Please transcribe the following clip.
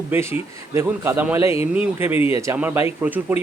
বেশি। দেখুন কাদা ময়লা এমনিই উঠে বেরিয়ে যাচ্ছে। আমার বাইক প্রচুর।